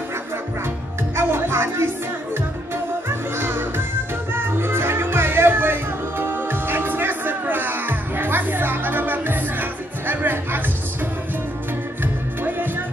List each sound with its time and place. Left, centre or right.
1.1 s music: right
3.1 s music: right
12.0 s music: right